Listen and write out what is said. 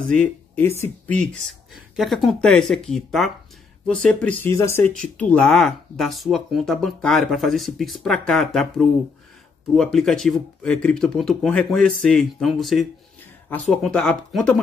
Fazer esse Pix. O que é que acontece aqui, tá? Você precisa ser titular da sua conta bancária para fazer esse Pix para cá, tá? Pro aplicativo Crypto.com reconhecer. Então a sua conta, a conta